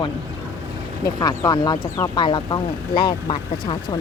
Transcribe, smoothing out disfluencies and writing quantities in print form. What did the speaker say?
เนี่ยค่ะ ก่อนเราจะเข้าไปเราต้องแลกบัตรประชาชน